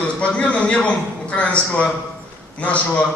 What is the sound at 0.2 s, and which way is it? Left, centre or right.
A man's voice, centre.